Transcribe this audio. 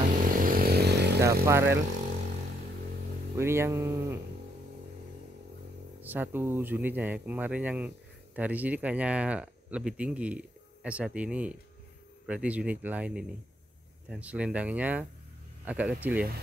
Dafarel. Ini yang satu unitnya ya. Kemarin yang dari sini kayaknya lebih tinggi SHT ini, berarti unit lain ini. Dan selendangnya agak kecil ya.